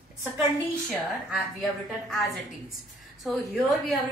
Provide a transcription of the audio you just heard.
It's a condition and we have written as it is. So here we have